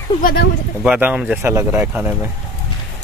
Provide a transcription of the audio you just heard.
बादाम जैसा लग रहा है खाने में।